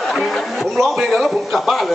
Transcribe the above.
ผมร้องเพลงแล้วผมกลับบ้านเลย